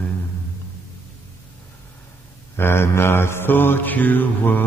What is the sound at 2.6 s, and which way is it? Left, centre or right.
Speech, left.